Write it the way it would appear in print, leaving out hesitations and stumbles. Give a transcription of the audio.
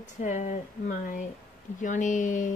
To my Yoni.